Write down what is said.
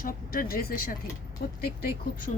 সবটা ড্রেসের সাথে প্রত্যেকটাই খুব সুন্দর।